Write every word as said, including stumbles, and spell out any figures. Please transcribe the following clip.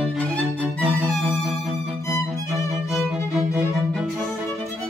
(no speech)